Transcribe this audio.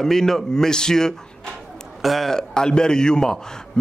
Mine, monsieur Albert Yuma.